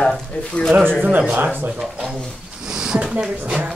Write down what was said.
If you're I know she's in that box like all. I've never seen her.